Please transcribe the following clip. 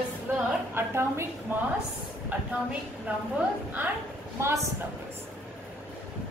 Learn atomic mass, atomic number and mass numbers.